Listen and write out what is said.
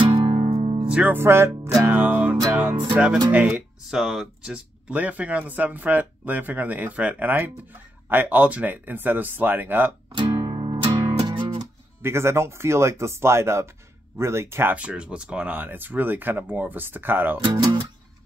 0 fret, down, down, 7, 8. So just lay a finger on the 7th fret, lay a finger on the 8th fret, and I alternate instead of sliding up because I don't feel like the slide up really captures what's going on. It's really kind of more of a staccato.